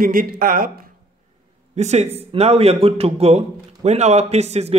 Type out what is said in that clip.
It up. This is now we are good to go. When our piece is going